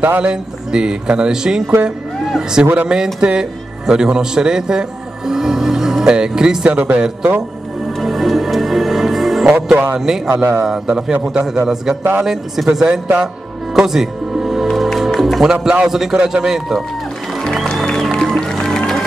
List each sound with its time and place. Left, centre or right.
0.2 s a man's voice: centre
2.6 s speech: centre
8.0 s music: centre
9.5 s a man's voice: centre
10.3 s a man's voice: right
10.6 s a man's voice: centre
13.7 s music: centre
15.1 s speech: centre
17.4 s music: centre